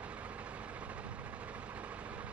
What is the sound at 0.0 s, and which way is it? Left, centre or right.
Vehicle, right.